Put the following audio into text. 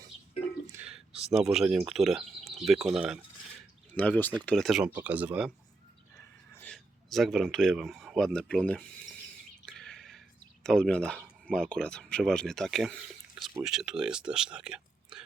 Z nawożeniem, które wykonałem na wiosnę, które też Wam pokazywałem. Zagwarantuję Wam ładne plony. Ta odmiana ma akurat przeważnie takie. Spójrzcie, tutaj jest też takie.